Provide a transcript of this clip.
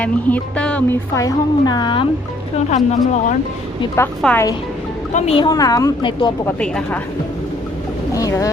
มีฮีตเตอร์ มีไฟห้องน้ำเครื่องทำน้ำร้อน มีปลั๊กไฟ ก็มีห้องน้ำในตัวปกตินะคะ นี่เล